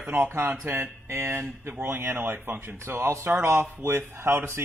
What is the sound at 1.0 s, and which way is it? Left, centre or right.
A man's voice, right.